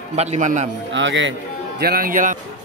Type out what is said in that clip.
456. Oke. Jalan-jalan.